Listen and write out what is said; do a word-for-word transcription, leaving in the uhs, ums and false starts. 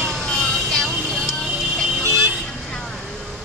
Cao không vô,